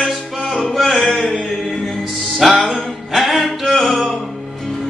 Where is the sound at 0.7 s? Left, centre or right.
Centre.